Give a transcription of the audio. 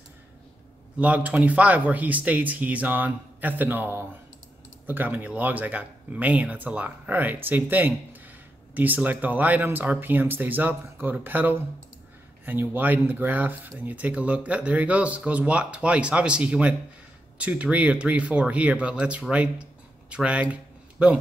Log 25, where he states he's on ethanol. Look how many logs I got. Man, that's a lot. All right, same thing. Deselect all items, RPM stays up, go to pedal, and you widen the graph and you take a look. There he goes, goes watt twice. Obviously he went 2, 3 or 3, 4 here, but let's right drag. Boom.